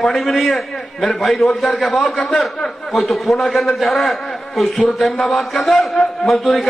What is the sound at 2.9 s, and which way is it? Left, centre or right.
A man's voice, centre.